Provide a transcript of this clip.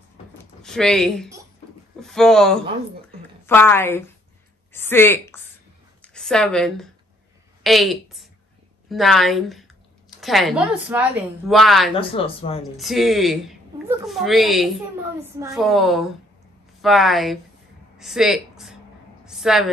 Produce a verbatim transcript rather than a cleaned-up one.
Three, four, five, six, seven, eight, nine, ten. Mom is smiling. One, That's not smiling. two, Look at Mommy. I can three, see Mom smiling. four, five, six, seven.